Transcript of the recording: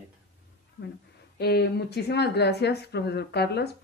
Bueno, muchísimas gracias, profesor Carlos.